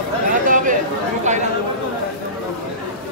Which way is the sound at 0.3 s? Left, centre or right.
Right.